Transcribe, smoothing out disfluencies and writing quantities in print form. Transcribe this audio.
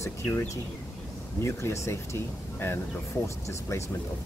Security, nuclear safety, and the forced displacement of